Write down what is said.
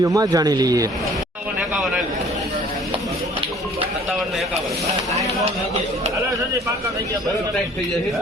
વિડીયોમાં જાણી લઈએ. 51, 57 ને 51.